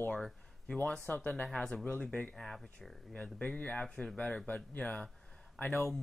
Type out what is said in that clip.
You want something that has a really big aperture. You know, the bigger your aperture, the better. But I know.